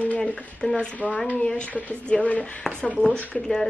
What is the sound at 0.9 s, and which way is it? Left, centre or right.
A woman's voice, left.